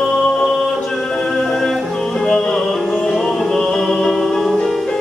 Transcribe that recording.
Noche turbándola.